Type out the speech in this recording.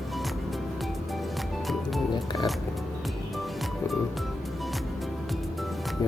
บรรยากาศ